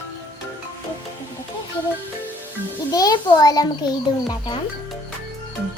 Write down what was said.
ഇതേപോലെ നമുക്ക് ഇത് ഉണ്ടാക്കണം.